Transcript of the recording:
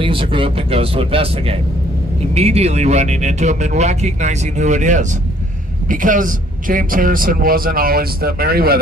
Leaves the group and goes to investigate, immediately running into him and recognizing who it is. Because James Harrison wasn't always the Merriweather.